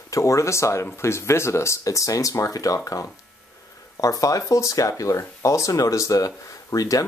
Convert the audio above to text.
To order this item, please visit us at saintsmarket.com. Our five-fold scapular, also known as the Redemptoris